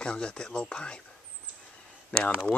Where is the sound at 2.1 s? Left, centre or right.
Left.